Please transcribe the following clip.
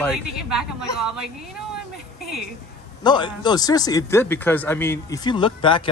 Like thinking back, I'm like, oh, I'm like, you know what, maybe. No, no, seriously, it did, because I mean, if you look back